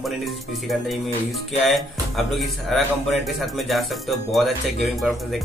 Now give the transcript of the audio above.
Component इस PC के अंदर यूज किया है। आप लोग इस सारा कंपोनेंट के साथ में जा सकते हो, बहुत अच्छा गेमिंग परफॉर्मेंस।